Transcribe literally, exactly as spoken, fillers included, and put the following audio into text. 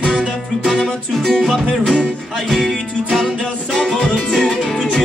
Through Panama to Cuba, Peru, Haiti to Thailand, El Salvador too. To